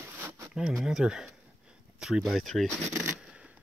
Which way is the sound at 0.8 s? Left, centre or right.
Centre.